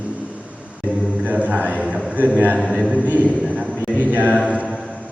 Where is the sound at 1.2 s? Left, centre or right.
Right.